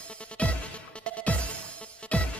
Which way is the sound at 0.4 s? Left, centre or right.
Left.